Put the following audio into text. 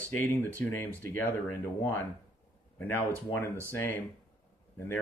Stating the two names together into one, and now it's one and the same, and there.